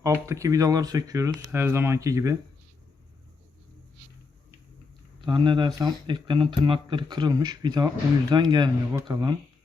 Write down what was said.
Alttaki vidaları söküyoruz her zamanki gibi. Zannedersem ekranın tırnakları kırılmış. Vida o yüzden gelmiyor. Bakalım.